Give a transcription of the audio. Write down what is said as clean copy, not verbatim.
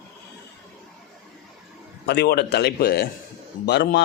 பதிவோட தலைப்பு பர்மா.